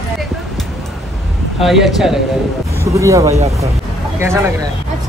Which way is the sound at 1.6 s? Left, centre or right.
Centre.